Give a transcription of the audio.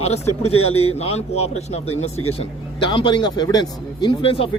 Arrest ఎప్పుడు చేయాలి? Non cooperation of the investigation, tampering of evidence, influence of.